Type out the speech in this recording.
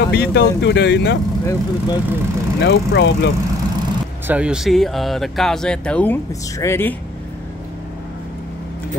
Beetle today, no? Thanks for the birthday. No problem. So you see, the car's at home. It's ready.